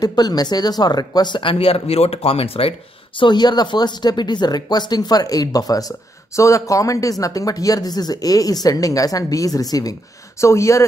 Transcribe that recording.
Multiple messages or requests, and we wrote comments, right? So here the first step, it is requesting for 8 buffers. So the comment is nothing but here this is A is sending, guys, and B is receiving. So here